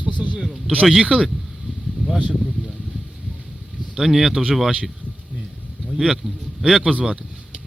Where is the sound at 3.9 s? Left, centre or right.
Centre.